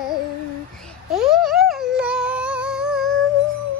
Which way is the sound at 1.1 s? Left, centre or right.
Centre.